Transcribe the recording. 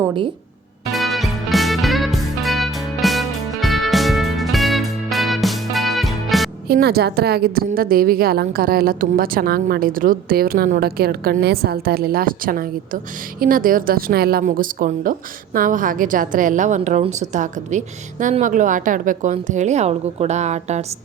ನೋಡಿ. ಇನ್ನು ಜಾತ್ರೆ ಆಗಿದ್ದರಿಂದ ದೇವಿಗೆ ಅಲಂಕಾರ ಎಲ್ಲ ತುಂಬ ಚೆನ್ನಾಗಿ ಮಾಡಿದರು. ದೇವ್ರನ್ನ ನೋಡೋಕ್ಕೆ ಎರಡು ಕಣ್ಣೇ ಸಾಲ್ತಾ ಇರಲಿಲ್ಲ, ಅಷ್ಟು ಚೆನ್ನಾಗಿತ್ತು. ಇನ್ನು ದೇವ್ರ ದರ್ಶನ ಎಲ್ಲ ಮುಗಿಸ್ಕೊಂಡು ನಾವು ಹಾಗೆ ಜಾತ್ರೆ ಎಲ್ಲ ಒಂದು ರೌಂಡ್ ಸುತ್ತ ಹಾಕಿದ್ವಿ. ನನ್ನ ಮಗಳು ಆಟ ಆಡಬೇಕು ಅಂತ ಹೇಳಿ ಅವಳಿಗೂ ಕೂಡ ಆಟ.